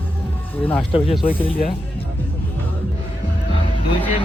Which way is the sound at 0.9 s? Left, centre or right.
Centre.